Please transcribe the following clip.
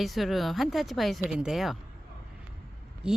바이솔은 환타지 바이솔인데요.